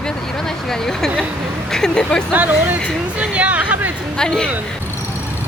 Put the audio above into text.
집에서 일어날 시간이거든요. 근데 벌써 난 오늘 등순이야. 하루에 등순. 아니.